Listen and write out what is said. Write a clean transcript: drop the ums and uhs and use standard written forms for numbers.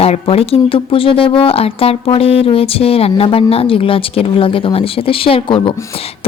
তারপরে কিন্তু পুজো দেব, আর তারপরে রয়েছে রান্নাবান্না, যেগুলো আজকের ভ্লগে তোমাদের সাথে শেয়ার করব। তো।